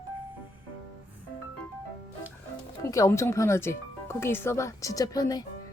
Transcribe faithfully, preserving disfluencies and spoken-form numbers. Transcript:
콩끼 엄청 편하지? 거기 있어봐. 진짜 편해.